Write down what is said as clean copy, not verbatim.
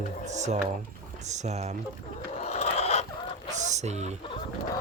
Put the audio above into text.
สอง สาม สี่